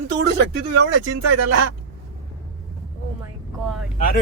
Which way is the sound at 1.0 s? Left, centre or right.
Right.